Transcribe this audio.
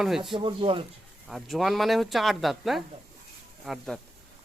হয়েছে। কেবল জোয়ান হচ্ছে। আর জোয়ান মানে হচ্ছে 8 দাঁত না? 8 দাঁত।